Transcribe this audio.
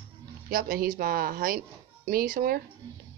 Yep, and he's behind me somewhere.